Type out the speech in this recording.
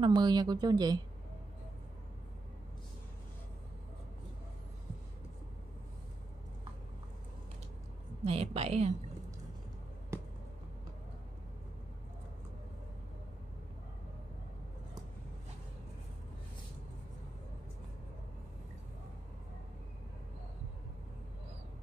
50 nha cô chú anh chị. Này F7 à.